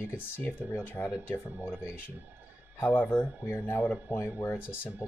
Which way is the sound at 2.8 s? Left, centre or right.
Left.